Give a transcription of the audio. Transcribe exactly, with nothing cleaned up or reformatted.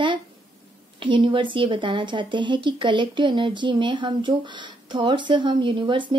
Universe ये बताना चाहते हैं कि कलेक्टिव एनर्जी में हम जो थॉट्स हम यूनिवर्स में।